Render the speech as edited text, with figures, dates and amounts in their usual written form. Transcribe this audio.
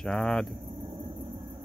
Fechado.